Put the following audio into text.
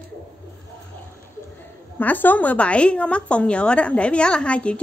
Mã số 17 có mắt phòng nhựa đó, em để với giá là 2,9 triệu.